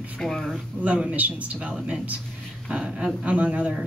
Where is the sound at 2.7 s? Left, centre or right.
Right.